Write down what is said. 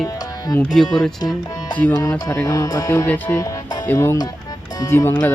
মুভিও করেছে, জি বাংলা সারেগামাপাতেও গেছে এবং জি বাংলা।